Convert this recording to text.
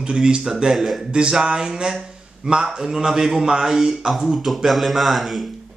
Di vista del design, ma non avevo mai avuto per le mani.